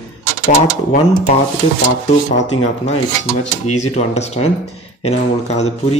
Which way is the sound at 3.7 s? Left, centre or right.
Left.